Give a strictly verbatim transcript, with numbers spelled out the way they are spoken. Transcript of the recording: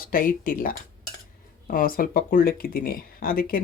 Tight ಇಲ್ಲ, ಸ್ವಲ್ಪ ಕುಳ್ಳಕ್ಕಿದ್ದೀನಿ ಅದಕ್ಕೆ.